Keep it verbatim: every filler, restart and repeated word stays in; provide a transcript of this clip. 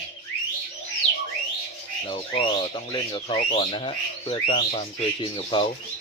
เราก็ต้องเล่นกับเขาก่อนนะฮะ เพื่อสร้างความเคยชินกับเขา